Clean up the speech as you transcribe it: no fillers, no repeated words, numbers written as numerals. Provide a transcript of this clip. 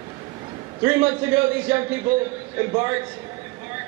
3 months ago, these young people embarked.